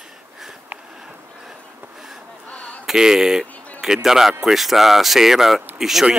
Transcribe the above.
Che darà questa sera il.